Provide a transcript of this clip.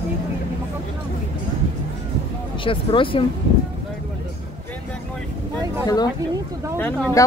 Сейчас спросим. Hello.